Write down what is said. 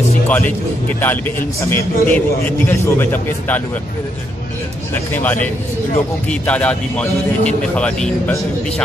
College के तालिब इल्म समेत दीगर शोबे तबके से ताल्लुक़ रखने वाले लोगों की तादाद भी मौजूद है, जिनमें ख़वातीन भी।